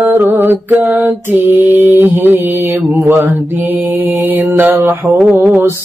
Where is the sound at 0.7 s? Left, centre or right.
Right.